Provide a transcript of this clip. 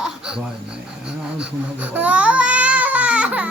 ভয় নাই, আমার কোনো ভয়।